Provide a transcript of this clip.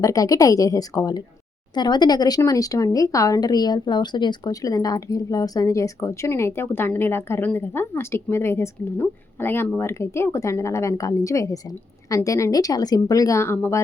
కొబ్బరికాయకి టై చేసేసుకోవాలి. తర్వాత డెకరేషన్ మన ఇష్టం అండి. కావాలంటే రియల్ ఫ్లవర్స్ చేసుకోవచ్చు, లేదంటే ఆర్టిఫిషియల్ ఫ్లవర్స్ అయినా చేసుకోవచ్చు. నేనైతే ఒక దండని ఇలా కర్ర ఉంది కదా, ఆ స్టిక్ మీద వేసేసుకున్నాను. అలాగే అమ్మవారికి అయితే ఒక దండని అలా వెనకాల నుంచి వేసేసాను. అంతేనండి, చాలా సింపుల్గా అమ్మవారి.